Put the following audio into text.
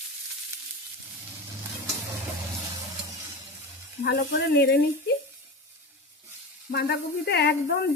ভালো করে নেড়ে নিচ্ছি। বাঁধাকপিটা একদম।